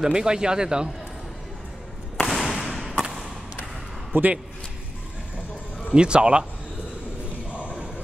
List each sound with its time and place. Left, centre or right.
0.0 s speech: centre
2.2 s a sound: centre
4.1 s a man's voice: right
5.9 s speech: right